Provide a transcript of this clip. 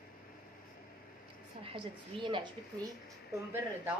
صراحة جات زوينة، عجبتني ومبرده.